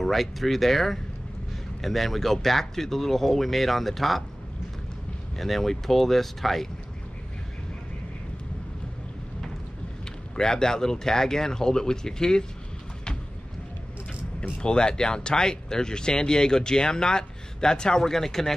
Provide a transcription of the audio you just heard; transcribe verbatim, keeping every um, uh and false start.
Right through there, and then we go back through the little hole we made on the top, and then we pull this tight. Grab that little tag end, hold it with your teeth, and pull that down tight. There's your San Diego jam knot. That's how we're gonna connect.